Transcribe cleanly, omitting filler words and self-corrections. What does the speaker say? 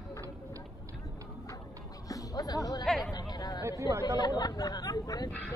Prima, ahí está la bola.